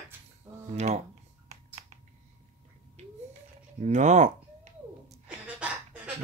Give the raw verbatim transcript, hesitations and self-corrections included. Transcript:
No. No.